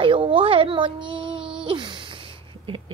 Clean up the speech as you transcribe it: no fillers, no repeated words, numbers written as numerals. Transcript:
아유, 할머니.